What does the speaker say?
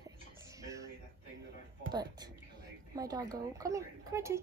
But my doggo, come here, come here, Tweety.